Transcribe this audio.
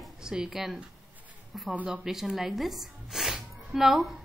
So you can perform the operation like this. Now